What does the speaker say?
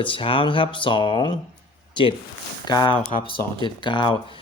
เช้านะครับ 279 ครับ 279